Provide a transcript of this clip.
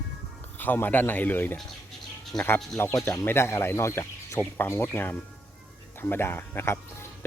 เข้ามาด้านในเลยเนี่ย นะครับ เราก็จะไม่ได้อะไรนอกจากชมความงดงาม ธรรมดานะครับ